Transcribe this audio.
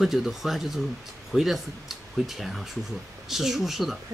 喝酒的喝下去之后，回来是会甜啊，舒服，是舒适的。